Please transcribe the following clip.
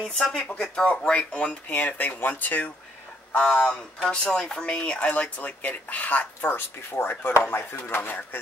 Some people could throw it right on the pan if they want to. Personally, for me, I like to get it hot first before I put all my food on there, because